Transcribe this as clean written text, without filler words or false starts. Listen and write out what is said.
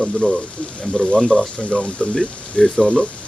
అందులో నెంబర్ 1 రాష్ట్రంగా ఉంటుంది దేశంలో.